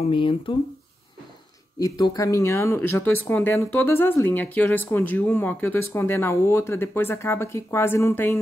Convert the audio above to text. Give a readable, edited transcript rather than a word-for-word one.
Aumento. E tô caminhando, já tô escondendo todas as linhas. Aqui eu já escondi uma, ó, aqui eu tô escondendo a outra, depois acaba que quase não tem.